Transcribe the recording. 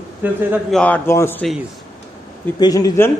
They'll say that we are advanced stage. The patient is in.